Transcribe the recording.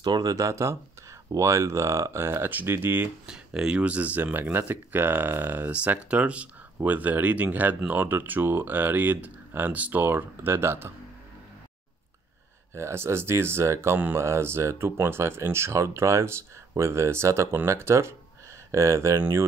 Store the data, while the HDD uses the magnetic sectors with the reading head in order to read and store the data. SSDs come as 2.5-inch hard drives with a SATA connector. Their new